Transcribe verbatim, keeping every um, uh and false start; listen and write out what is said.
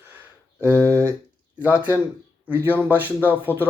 Ee, zaten videonun başında fotoğraf